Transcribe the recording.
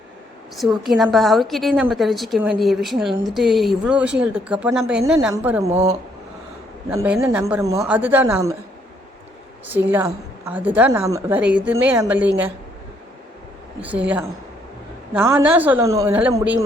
So okay, நம்ம அவர்கிட்டயே நம்ம தெரிஞ்சிக்க வேண்டிய விஷயங்கள் வந்துட்டு இவ்வளோ விஷயங்கள் இருக்குது. அப்போ நம்ம என்ன நம்புகிறோமோ அதுதான் நாம், சரிங்களா? அதுதான் நாம், வேறு எதுவுமே நம்ம இல்லைங்க, சரிங்களா? நான் தான் சொல்லணும், என்னால் முடியுமா?